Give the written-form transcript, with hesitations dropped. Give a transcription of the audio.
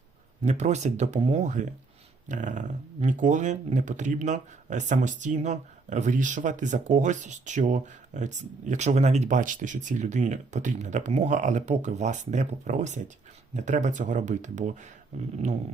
Не просять допомоги, ніколи не потрібно самостійно вирішувати за когось, що якщо ви навіть бачите, що цій людині потрібна допомога, але поки вас не попросять, не треба цього робити, бо ну,